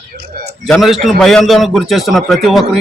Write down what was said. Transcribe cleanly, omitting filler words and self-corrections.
జర్నలిస్టులను భయాందోళనకు గురి చేస్తున్న ప్రతి ఒక్కరికి.